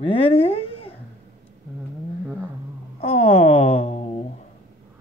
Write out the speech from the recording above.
Really? No. Oh.